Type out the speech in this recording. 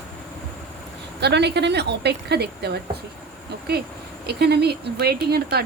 কারণ এখানে আমি অপেক্ষা দেখতে পাচ্ছি। ওকে, এখানে আমি ওয়েটিংয়ের কার্ড।